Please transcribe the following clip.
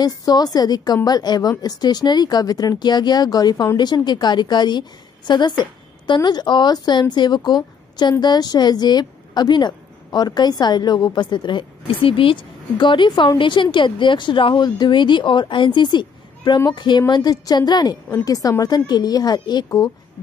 100 से अधिक कंबल एवं स्टेशनरी का वितरण किया गया। गौरी फाउंडेशन के कार्यकारी सदस्य तनुज और स्वयंसेवकों चंदर, शहजेब, अभिनव और कई सारे लोग उपस्थित रहे। इसी बीच गौरी फाउंडेशन के अध्यक्ष राहुल द्विवेदी और एनसीसी प्रमुख हेमंत चंद्रा ने उनके समर्थन के लिए हर एक को।